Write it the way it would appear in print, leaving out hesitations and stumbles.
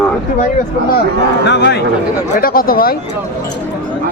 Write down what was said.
ভাই, না ভাই। এটা কত ভাই?